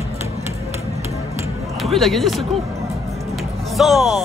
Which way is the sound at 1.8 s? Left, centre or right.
Centre.